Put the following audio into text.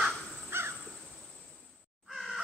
(no speech)